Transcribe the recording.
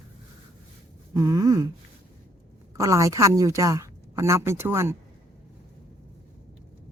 ก็หลายคันอยู่จ้ะก็นับไม่ถ้วน